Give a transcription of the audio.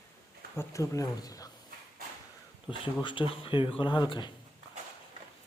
पातळ प्लायवूड दिला. दुसरी गोष्ट, फेविकॉल हलका आहे.